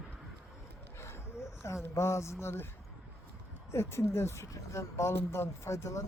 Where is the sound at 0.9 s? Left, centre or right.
Left.